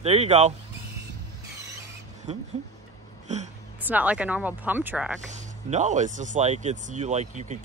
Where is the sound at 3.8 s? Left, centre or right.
Centre.